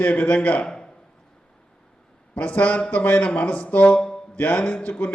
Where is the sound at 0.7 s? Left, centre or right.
Centre.